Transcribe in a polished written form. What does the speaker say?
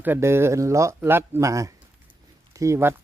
ก็เดินเลาะลัดมา ที่วัด